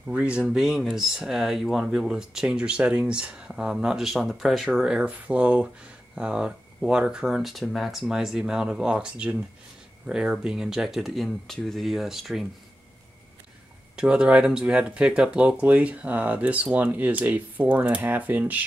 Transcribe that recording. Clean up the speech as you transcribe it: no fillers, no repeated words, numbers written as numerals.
Reason being is you want to be able to change your settings, not just on the pressure, airflow, water current, to maximize the amount of oxygen or air being injected into the stream. Two other items we had to pick up locally. This one is a 4.5 inch.